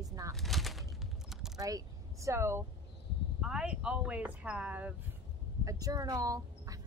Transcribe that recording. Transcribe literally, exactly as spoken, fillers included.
Not planning, right? So I always have a journal.